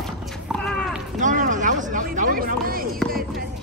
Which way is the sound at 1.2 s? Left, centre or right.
Right.